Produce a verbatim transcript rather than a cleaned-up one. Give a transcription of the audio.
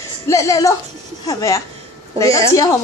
叻叻咯，係咪啊？嚟多次啊，好唔好？